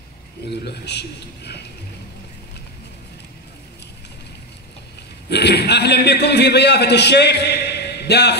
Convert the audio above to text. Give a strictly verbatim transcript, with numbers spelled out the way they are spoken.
أهلا بكم في ضيافة الشيخ داخل.